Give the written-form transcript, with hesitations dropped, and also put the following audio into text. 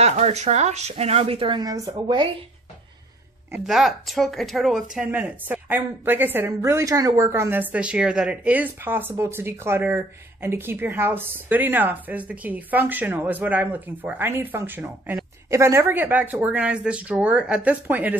That are trash, and I'll be throwing those away. And that took a total of 10 minutes. So like I said, I'm really trying to work on this this year, that it is possible to declutter and to keep your house good enough is the key. Functional is what I'm looking for. I need functional. And if I never get back to organize this drawer, at this point it is